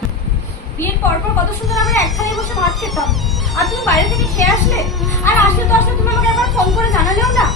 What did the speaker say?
বিয়ের পর পর কত সুন্দর আমরা একখানে বসে ভাত খেতাম, আর তুমি বাইরে থেকে খেয়ে আসলে। আর আসলে তো আসলে, তুমি আমাকে একবার ফোন করে জানালেও না।